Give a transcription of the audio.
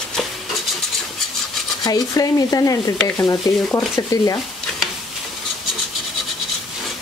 High ഫ്ലെയിമിൽ തന്നെ ഇട്ടിട്ടേക്കുന്നത്, തീ കുറച്ചിട്ടില്ല.